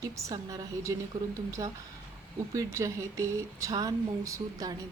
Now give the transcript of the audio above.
Tips सांगणार आहे, जेणेकरून तुमचा उपीट जे आहे ते छान मऊसूद दाणे.